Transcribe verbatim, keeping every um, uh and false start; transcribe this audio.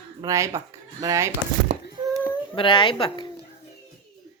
Buraya bak. Buraya bak. Buraya bak.